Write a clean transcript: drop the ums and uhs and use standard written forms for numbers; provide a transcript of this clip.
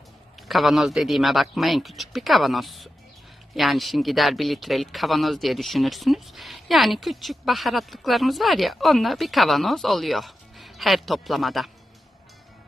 Kavanoz dediğime bakmayın, küçük bir kavanoz. Yani şimdi gider bir litrelik kavanoz diye düşünürsünüz. Yani küçük baharatlıklarımız var ya, onunla bir kavanoz oluyor her toplamada.